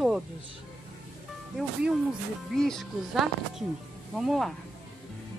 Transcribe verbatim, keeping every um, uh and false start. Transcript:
Todos. Eu vi uns hibiscos aqui. Vamos lá.